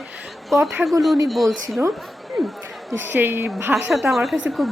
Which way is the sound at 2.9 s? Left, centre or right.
Right.